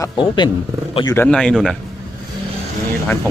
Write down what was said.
Open อ๋ออยู่ด้านในนู่นนะ นี่ร้านของ